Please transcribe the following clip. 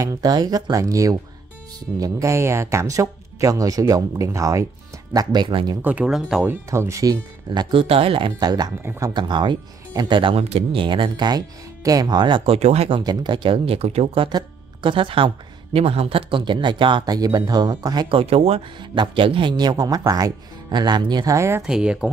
Mang tới rất là nhiều những cái cảm xúc cho người sử dụng điện thoại, đặc biệt là những cô chú lớn tuổi thường xuyên là cứ tới là em tự động, em không cần hỏi, em tự động em chỉnh nhẹ lên cái em hỏi là cô chú thấy con chỉnh cỡ chữ vậy cô chú có thích không? Nếu mà không thích con chỉnh lại cho. Tại vì bình thường con thấy cô chú á, đọc chữ hay nheo con mắt lại, làm như thế thì cũng.